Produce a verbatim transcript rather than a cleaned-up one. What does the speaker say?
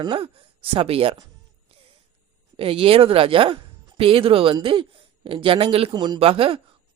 சபையார். ஏரோது ராஜா பேதுருவை வந்து ஜனங்களுக்கு முன்பாக.